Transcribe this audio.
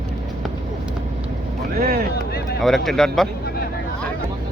আবার একটা dot ball.